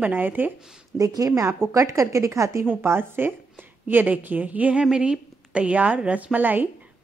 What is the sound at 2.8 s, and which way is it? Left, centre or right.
Speech, right.